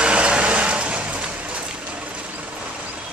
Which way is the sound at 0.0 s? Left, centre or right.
Centre.